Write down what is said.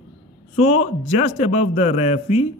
So just above the raphe,